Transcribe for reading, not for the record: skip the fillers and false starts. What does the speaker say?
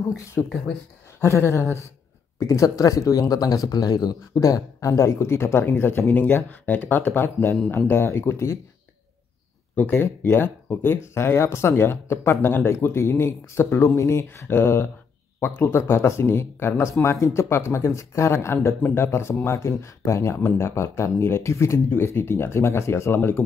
Sudah wes, ada bikin stres itu yang tetangga sebelah itu. Udah, Anda ikuti daftar ini saja mining ya, cepat-cepat dan Anda ikuti. Oke ya, oke, saya pesan ya, cepat dan Anda ikuti ini sebelum ini waktu terbatas ini, karena semakin cepat, semakin sekarang Anda mendaftar, semakin banyak mendapatkan nilai dividen USDT-nya. Terima kasih. Assalamualaikum.